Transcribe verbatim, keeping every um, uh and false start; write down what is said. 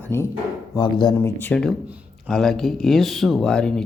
అని వాగ్దానం ఇచ్చాడు. అలాగే యేసు వారిని.